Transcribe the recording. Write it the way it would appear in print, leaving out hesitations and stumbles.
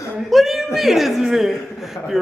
What do you mean it's me?